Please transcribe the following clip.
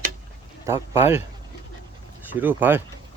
닭발, 시루발.